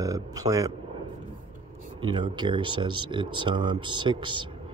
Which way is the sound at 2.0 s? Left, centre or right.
Centre.